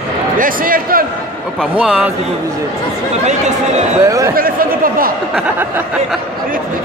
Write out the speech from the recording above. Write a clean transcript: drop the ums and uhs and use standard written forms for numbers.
Bien essayé, Elton. Oh, pas moi hein, qu'il faut viser. T'as failli casser Ben ouais. Le téléphone de papa.